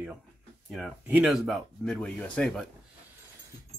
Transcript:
You know, he knows about MidwayUSA, but